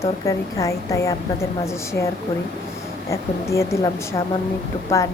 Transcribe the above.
তরকারি খাই, তাই আপনাদের মাঝে শেয়ার করি। এখন দিয়ে দিলাম সামান্য একটু পানি।